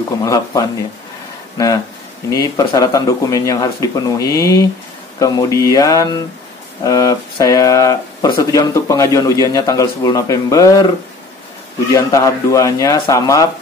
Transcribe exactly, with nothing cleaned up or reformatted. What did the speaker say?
koma delapan ya. Nah, ini persyaratan dokumen yang harus dipenuhi. Kemudian eh, saya persetujuan untuk pengajuan ujiannya tanggal sepuluh November. Ujian tahap duanya sama.